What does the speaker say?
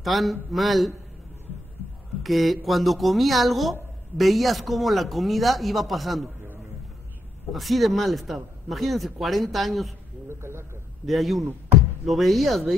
Tan mal que cuando comía algo, veías cómo la comida iba pasando. Así de mal estaba. Imagínense, 40 años de ayuno. Lo veías.